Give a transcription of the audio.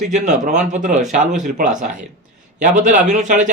चिन्ह, प्रमाणपत्र, शाल व श्रीफळ असं आहे. याबद्दल अभिनव शाळेच्या.